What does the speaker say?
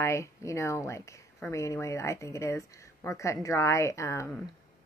You know, like for me anyway, I think it is more cut and dry.